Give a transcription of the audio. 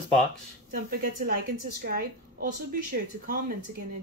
Box. Don't forget to like and subscribe. Also be sure to comment to get an